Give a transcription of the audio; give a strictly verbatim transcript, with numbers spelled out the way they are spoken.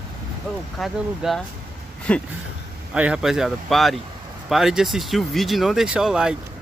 Oh, cada lugar. Aí, rapaziada, pare. Pare de assistir o vídeo e não deixar o like.